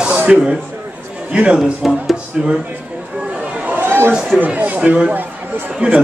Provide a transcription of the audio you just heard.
Stuart, you know this one, Stuart. Where's Stuart? Stuart, you know.